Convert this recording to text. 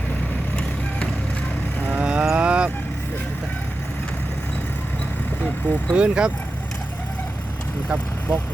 ครับ นี่ปูพื้นครับ นี่ครับบล็อก